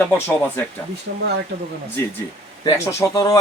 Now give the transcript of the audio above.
নম্বর shop আছে একটা। 20 নম্বর আরেকটা দোকান আছে। জি জি। তো 117।